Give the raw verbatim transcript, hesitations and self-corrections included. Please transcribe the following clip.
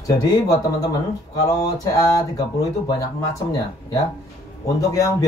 Jadi buat teman-teman, kalau C A tiga puluh itu banyak macamnya ya. Untuk yang